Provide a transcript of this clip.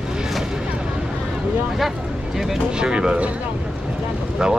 收入来了，来我。